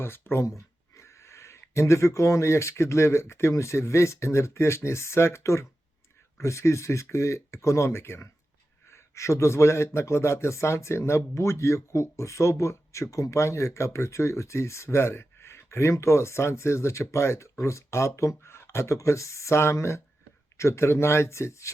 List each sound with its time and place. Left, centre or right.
0.0 s speech: left
0.4 s speech: left